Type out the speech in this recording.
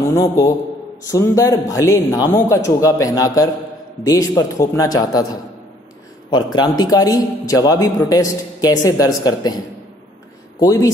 कानूनों को सुंदर भले नामों का चोगा पहनाकर देश पर थोपना चाहता था। और क्रांतिकारी जवाबी प्रोटेस्ट कैसे दर्ज करते हैं? कोई भी।